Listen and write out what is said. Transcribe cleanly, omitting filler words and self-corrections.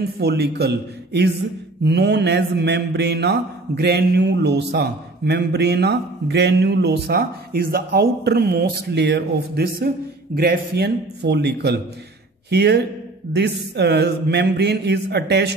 Follicle is known as membrana granulosa. Membrana granulosa is the outermost layer of this Graafian follicle. Here this membrane is attached